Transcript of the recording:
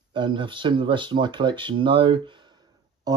and have seen the rest of my collection know, I